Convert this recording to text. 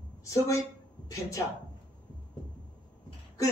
섭의 편차.